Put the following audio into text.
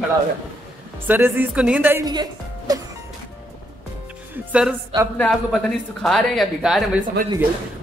खड़ा हो गया। सर अजीज को नींद आई हुई है। सर अपने आप को पता नहीं सुखा रहे हैं या भिगा रहे हैं, मुझे समझ नहीं गई।